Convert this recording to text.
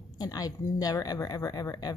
And I've never, ever, ever, ever, ever.